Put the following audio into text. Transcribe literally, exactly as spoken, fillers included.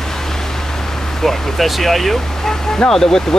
What, with S E I U? No, the, with, with.